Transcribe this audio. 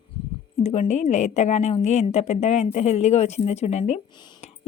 ఇదిగోండి, లేతగానే ఉంది. ఎంత పెద్దగా ఎంత హెల్తీగా వచ్చిందో చూడండి.